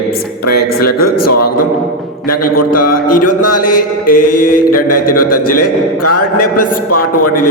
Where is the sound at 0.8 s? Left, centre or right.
Left.